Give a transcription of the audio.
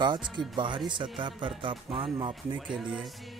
कांच की बाहरी सतह पर तापमान मापने के लिए।